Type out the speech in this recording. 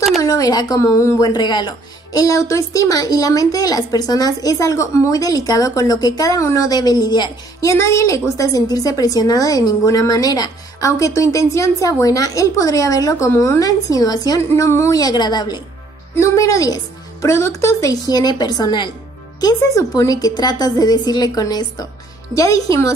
No lo verá como un buen regalo. El autoestima y la mente de las personas es algo muy delicado con lo que cada uno debe lidiar, y a nadie le gusta sentirse presionado de ninguna manera. Aunque tu intención sea buena, él podría verlo como una insinuación no muy agradable. Número 10. Productos de higiene personal. ¿Qué se supone que tratas de decirle con esto? Ya dijimos